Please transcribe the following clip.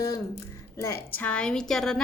ง และใช้วิจารณ